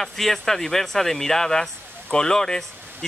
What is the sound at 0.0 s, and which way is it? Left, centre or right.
Speech, centre.